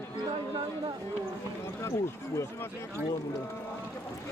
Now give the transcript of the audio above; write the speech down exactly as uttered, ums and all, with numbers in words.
유나, 유나, 유나. 오, 뭐야. 우와, 놀라.